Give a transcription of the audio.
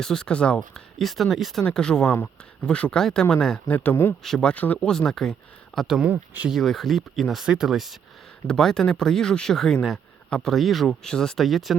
Ісус сказав: «Істинно, істинно кажу вам, ви шукаєте мене не тому, що бачили ознаки, а тому, що їли хліб і наситились. Дбайте не про їжу, що гине, а про їжу, що зостається.